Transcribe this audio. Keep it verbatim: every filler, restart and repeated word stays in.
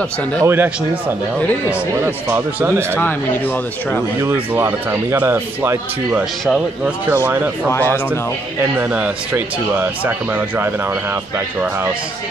Up Sunday. Oh, it actually is Sunday. Huh? It is. it Oh, what up, is. You Father Sunday. lose time when you do all this traveling. You, you lose a lot of time. We gotta fly to uh, Charlotte, North Carolina from Why, I don't Boston, know. And then uh, straight to uh, Sacramento, drive an hour and a half back to our house.